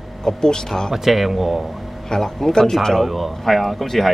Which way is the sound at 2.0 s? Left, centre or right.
Centre.